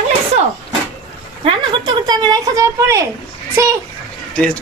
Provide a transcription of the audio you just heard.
রান্না করতে করতে আমি রেখে যাওয়ার পরে টেস্ট।